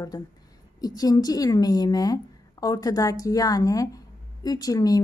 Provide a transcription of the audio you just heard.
İkinci ilmeğimi ortadaki, yani 3 ilmeğimi.